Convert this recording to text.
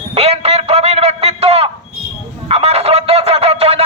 বিএনপির প্রবীণ ব্যক্তিত্ব আমার শ্রদ্ধেয় চাচা।